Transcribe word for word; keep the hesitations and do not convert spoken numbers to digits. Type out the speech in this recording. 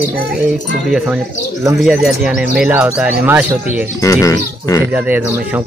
यही खूबी है, समझ लंबिया जाती है, मेला होता है, नुमाइश होती है। जी जी, उससे ज़्यादा हमें शौक।